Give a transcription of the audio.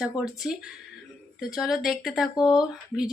করছি। তো চলো দেখতে থাকো।